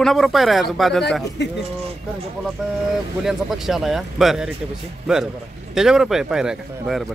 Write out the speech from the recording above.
कुणाबरोबर पायरा आहे आज बादलचा? करंजे पुलात गुल्यांचा पक्ष आला या. बर. त्याच्याबरोबर पायरा आहे का? बरं.